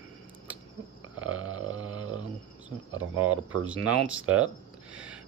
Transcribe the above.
I don't know how to pronounce that.